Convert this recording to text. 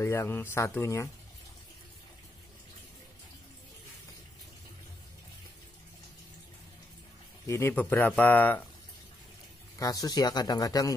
Yang satunya. Ini beberapa kasus ya, kadang-kadang.